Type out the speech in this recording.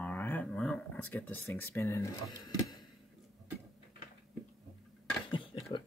Alright, well, let's get this thing spinning.